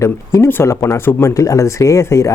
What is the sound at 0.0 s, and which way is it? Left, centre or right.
Speech, left.